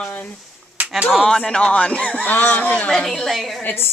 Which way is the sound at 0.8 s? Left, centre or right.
Right.